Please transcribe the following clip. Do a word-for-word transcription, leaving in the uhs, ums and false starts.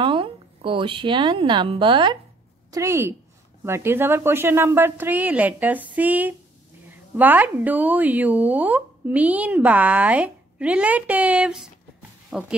Question number three. What is our question number three? Let us see. What do you mean by relatives? Okay.